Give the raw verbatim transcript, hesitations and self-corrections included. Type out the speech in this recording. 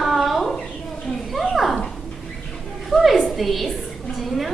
Hello. Who is this? Do you know?